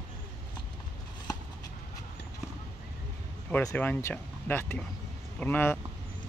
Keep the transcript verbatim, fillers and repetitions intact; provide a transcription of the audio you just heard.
Ahora se va ancha, lástima, por nada.